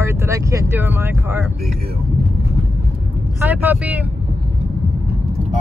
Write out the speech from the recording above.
That I can't do in my car. Big hill. Hi, puppy.